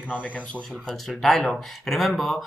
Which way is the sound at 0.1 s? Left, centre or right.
Left.